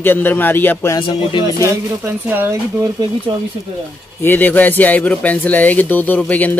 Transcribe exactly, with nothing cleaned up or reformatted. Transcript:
के अंदर में आ रही है आपको यहाँ से अंगूठी मिल रही है। आईब्रो पेंसिल आएगी दो रुपए की, चौबीस रुपए का। ये देखो ऐसी आईब्रो पेंसिल आएगी दो दो रुपए के अंदर।